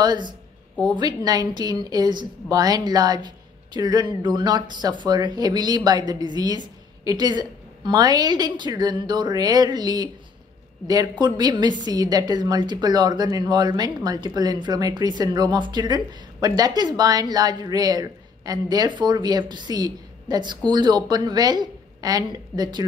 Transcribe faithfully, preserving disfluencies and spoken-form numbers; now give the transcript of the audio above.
Because COVID nineteen is by and large, children do not suffer heavily by the disease. It is mild in children, though rarely there could be M I S C, that is multiple organ involvement, multiple inflammatory syndrome of children, but that is by and large rare, and therefore we have to see that schools open well and the children